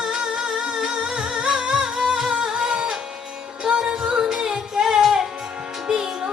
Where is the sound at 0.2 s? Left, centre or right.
Right.